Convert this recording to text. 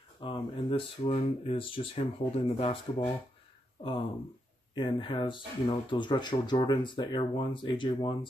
And this one is just him holding the basketball and has, you know, those retro Jordans, the Air 1s, AJ1s.